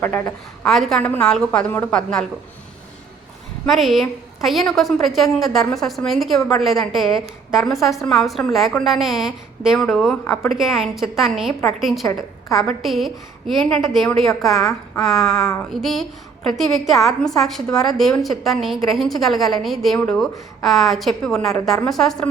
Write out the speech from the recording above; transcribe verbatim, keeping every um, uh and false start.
పడ్డాడు. ఆదికాండము నాలుగు పదమూడు పద్నాలుగు. మరి కయీను కోసం ప్రత్యేకంగా ధర్మశాస్త్రం ఎందుకు ఇవ్వబడలేదంటే, ధర్మశాస్త్రం అవసరం లేకుండానే దేవుడు అప్పటికే ఆయన చిత్తాన్ని ప్రకటించాడు. కాబట్టి ఏంటంటే దేవుడి యొక్క ఇది ప్రతి వ్యక్తి ఆత్మసాక్షి ద్వారా దేవుని చిత్తాన్ని గ్రహించగలగాలని దేవుడు చెప్పి ఉన్నారు. ధర్మశాస్త్రం.